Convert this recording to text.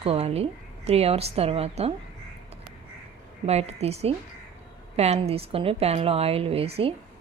కోవాలి. 3 అవర్స్ తర్వాత బయట తీసి ప్యాన్ తీసుకొని ప్యాన్లో ఆయిల్ వేసి.